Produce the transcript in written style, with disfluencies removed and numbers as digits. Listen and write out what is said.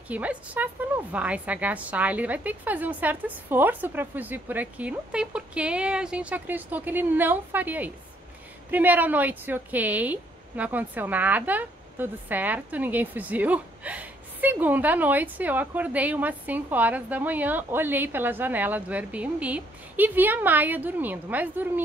Aqui, mas o Shasta não vai se agachar, ele vai ter que fazer um certo esforço para fugir por aqui. Não tem porquê, a gente acreditou que ele não faria isso. Primeira noite, ok, não aconteceu nada, tudo certo, ninguém fugiu. Segunda noite, eu acordei umas 5 horas da manhã, olhei pela janela do Airbnb e vi a Maia dormindo, mas dormindo.